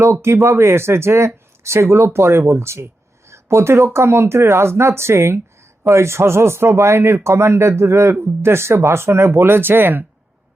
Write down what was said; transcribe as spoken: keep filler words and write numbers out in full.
কিভাবে এসেছে সেগুলো পরে বলছি। প্রতিরক্ষা মন্ত্রী রাজনাথ সিং ওই সশস্ত্র বাহিনীর কমান্ডারদের উদ্দেশ্যে ভাষণে বলেছেন।